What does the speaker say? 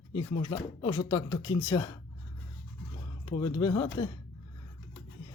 Їх можна аж отак до кінця повидвигати.